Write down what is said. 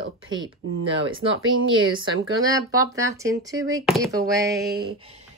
Little peep. No, it's not being used, so I'm gonna bob that into a giveaway.